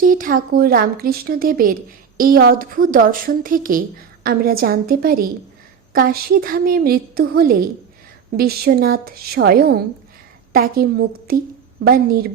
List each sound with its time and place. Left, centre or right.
0.0 s speech: right